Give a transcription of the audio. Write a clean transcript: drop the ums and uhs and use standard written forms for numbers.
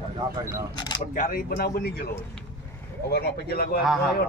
પણ ત્યારે એ બનાવ બની ગયેલો. સવારમાં પગે લાગવા આવ્યો.